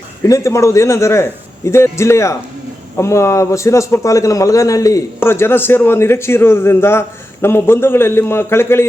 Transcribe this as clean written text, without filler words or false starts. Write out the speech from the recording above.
ವಿನಂತಿ ಮಾಡುವುದೇನೆಂದರೆ, ಇದೇ ಜಿಲ್ಲೆಯ ಶ್ರೀನಿವಾಸಪುರ ತಾಲೂಕಿನ ಮಲಗಾನಹಳ್ಳಿ ಜನ ಸೇರುವ ನಿರೀಕ್ಷೆ ಇರುವುದರಿಂದ ನಮ್ಮ ಬಂಧುಗಳಲ್ಲಿ ಕಳಕಳಿ.